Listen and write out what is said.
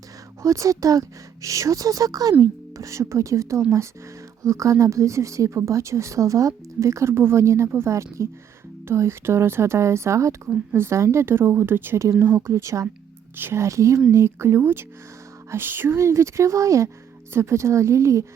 Оце так, що це за камінь? Прошепотів Томас. Лука наблизився і побачив слова, викарбувані на поверхні. Той, хто розгадає загадку, знайде дорогу до чарівного ключа. Чарівний ключ? А що він відкриває? Запитала Лілі.